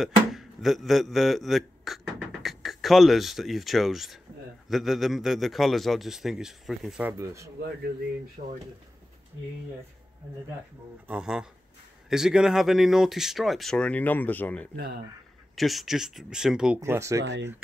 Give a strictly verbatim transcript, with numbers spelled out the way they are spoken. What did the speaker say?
The the the the, the c- c- colours that you've chose. Yeah. The, the the the the colours I just think is freaking fabulous. I'm going to do the inside of the yet and the dashboard. Uh huh. Is it going to have any naughty stripes or any numbers on it? No. Just just simple classic. Plain.